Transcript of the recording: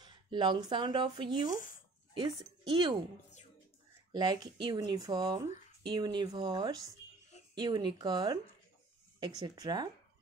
Long sound of U is U, like uniform, universe, unicorn, etc.